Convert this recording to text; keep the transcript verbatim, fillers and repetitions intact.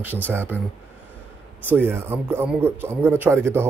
Happen. So yeah, I'm I'm I'm gonna try to get the whole.